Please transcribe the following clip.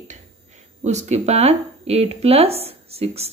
उसके बाद 8 प्लस 16।